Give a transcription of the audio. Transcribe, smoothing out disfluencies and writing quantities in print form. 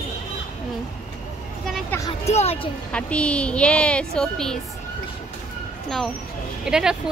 এখানে একটা হাতিও আছে। হাতি, ইয়ে সো পিস। নাও, এটা একটা।